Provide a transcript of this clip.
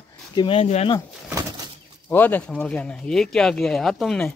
कि मैं जो है ना, वो देखे मुर्गे ने ये क्या किया यार तुमने।